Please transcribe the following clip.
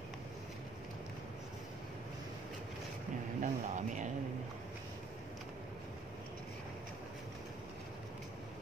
Đang lở mẹ.